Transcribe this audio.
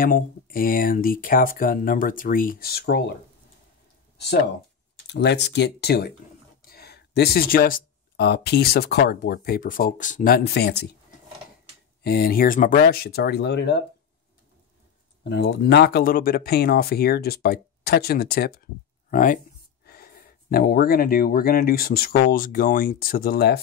And the Kafka number 3 scroller. So let's get to it. This is just a piece of cardboard paper, folks, nothing fancy. And here's my brush. It's already loaded up. I'm going to knock a little bit of paint off of here just by touching the tip, right? Now what we're going to do, we're going to do some scrolls going to the left.